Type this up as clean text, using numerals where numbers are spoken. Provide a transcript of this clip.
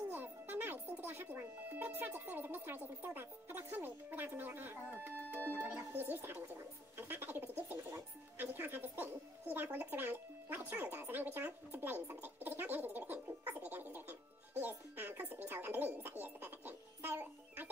Years, their marriage seemed to be a happy one, but a tragic series of miscarriages and stillbirths had left Henry without a male heir. Oh, not good enough. He is used to having what he wants, and the fact that everybody gives him what he wants, and he can't have this thing, he therefore looks around like a child does, an angry child, to blame somebody, because it can't be anything to do with him, couldn't possibly be anything to do with him. He is constantly being told and believes that he is the perfect king. So I